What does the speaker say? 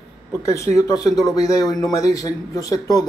Porque si yo estoy haciendo los videos y no me dicen, yo sé todo.